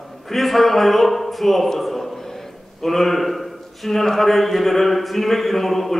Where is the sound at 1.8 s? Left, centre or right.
Centre.